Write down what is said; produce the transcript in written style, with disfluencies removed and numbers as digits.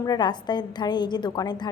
আমরা রাস্তার ধারে এই যে দোকানের ধারে।